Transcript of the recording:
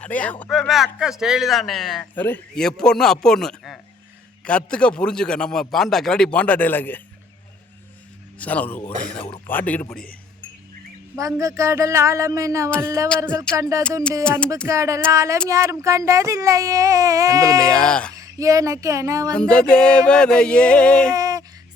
எப்பவுமே அக்கா ஸ்டைலு தானே. அரே, எப்போ ஒன்று அப்போ ஒன்று கற்றுக்க புரிஞ்சுக்க. நம்ம பாண்டா கரடி பாண்டா டைலாக்கு சார். ஒரு பாட்டு கீட்டு படி. வங்க கடல் ஆழம் என வல்லவர்கள் கண்டதுண்டு, அன்பு கடல் ஆழம் யாரும் கண்டதில்லையே. கண்டதில்லையா? எனக்கென வந்த அந்த தேவதையே.